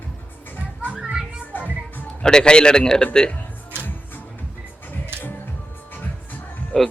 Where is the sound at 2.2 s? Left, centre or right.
Centre.